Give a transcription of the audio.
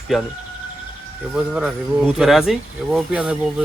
П'яний? Я був тверезий. Був тверезий? Я був п'яний, був би.